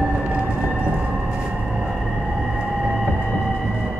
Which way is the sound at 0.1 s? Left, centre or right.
Right.